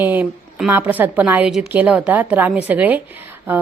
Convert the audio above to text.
महाप्रसाद पण आयोजित केला होता. तर आम्ही सगळे.